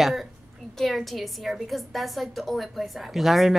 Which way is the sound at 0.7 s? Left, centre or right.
Centre.